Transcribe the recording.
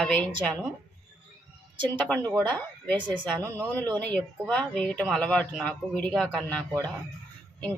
వేయించాను. చింతపండు కూడా వేసేసాను. నూనెలోనే ఎక్కువ వేయటం అలవాటు నాకు, విడిగా కన్నా కూడా.